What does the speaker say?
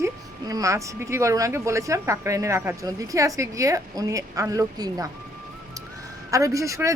মাছ বিক্রি করে, ওনাকে বলেছিলাম কাঁকড়া এনে রাখার জন্য। দেখি আজকে গিয়ে উনি আনলো কি না। আর বিশেষ করে।